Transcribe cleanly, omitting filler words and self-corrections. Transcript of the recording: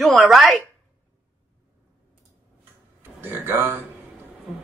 Doing, right? Dear God.